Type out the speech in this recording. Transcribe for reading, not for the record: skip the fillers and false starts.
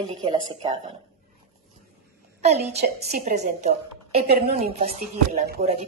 Che la seccavano. Alice si presentò e per non infastidirla ancora di